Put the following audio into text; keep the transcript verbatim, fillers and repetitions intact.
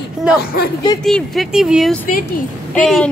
No, fifty, fifty views. fifty. And.